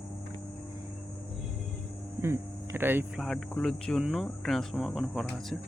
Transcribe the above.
এটা এই ফ্ল্যাটগুলোর জন্য ট্রান্সফরমার করা আছে।